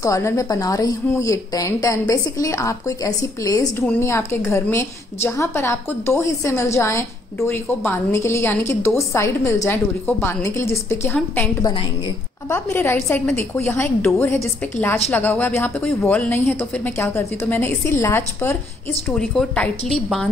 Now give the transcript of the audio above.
Corner में बना रही हूँ ये tent. And basically आपको एक ऐसी प्लेस ढूंढनी है आपके घर में जहाँ पर आपको दो हिस्से मिल जाएं डोरी को बांधने के लिए, यानी कि दो साइड मिल जाए डोरी को बांधने के लिए जिसपे कि हम टेंट बनाएंगे। अब आप मेरे राइट साइड में देखो, यहाँ एक डोर है जिसपे एक लैच लगा हुआ है। अब यहाँ पे कोई वॉल नहीं है तो फिर मैं क्या करती हूँ, तो मैंने इसी लैच पर इस डोरी को टाइटली बांध।